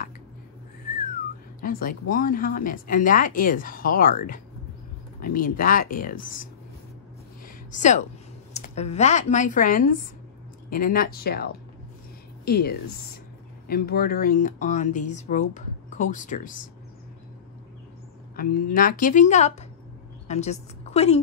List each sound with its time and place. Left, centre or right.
1.6 s speech: centre
7.4 s a sound: centre
8.5 s speech: centre
18.3 s a woman's voice: left